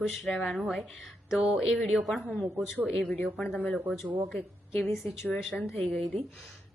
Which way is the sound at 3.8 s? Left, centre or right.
Right.